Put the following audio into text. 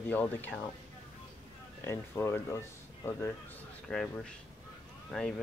The old account and for those other subscribers. Not even.